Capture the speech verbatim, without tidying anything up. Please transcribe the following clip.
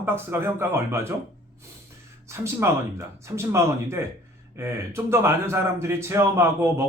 박스가 회원가가 얼마죠? 삼십만 원입니다. 삼십만 원인데 예, 좀 더 많은 사람들이 체험하고.